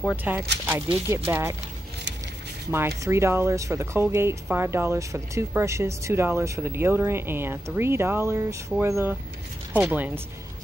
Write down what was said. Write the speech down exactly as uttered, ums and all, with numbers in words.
Before tax, I did get back my three dollars for the Colgate, five dollars for the toothbrushes, two dollars for the deodorant, and three dollars for the whole blends.